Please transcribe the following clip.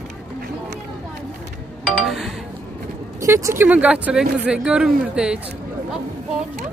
Keçi kimi qaçır qızı, görünmür də heç.